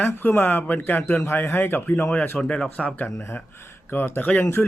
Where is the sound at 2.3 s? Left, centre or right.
Centre.